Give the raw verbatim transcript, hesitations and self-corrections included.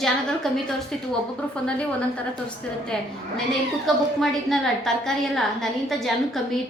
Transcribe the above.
ಜಾನದಲ್ಲಿ ಕಮ್ಮಿ ತೋರಿಸ್ತಿತ್ತು. ಒಬ್ಬೊಬ್ರು ಫೋನಲ್ಲಿ ಒಂದೊಂದು ಥರ ತೋರಿಸ್ತಿರುತ್ತೆ. ನೆನ್ನೆ ಇಲ್ಲಿ ಕುತ್ಕೊ ಬುಕ್ ಮಾಡಿದ್ನಲ್ಲ ತರಕಾರಿ ಎಲ್ಲ, ನನಗಿಂತ ಜಾನು ಕಮ್ಮಿ.